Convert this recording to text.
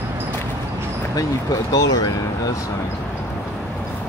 I think you put a dollar in and it does something.